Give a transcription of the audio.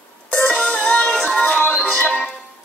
Too late to apologize.